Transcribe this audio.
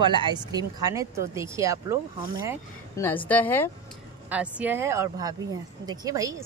वाला आइसक्रीम खाने। तो देखिए आप लोग, हम हैं, नजदा है, आसिया है और भाभी हैं। देखिए भाई।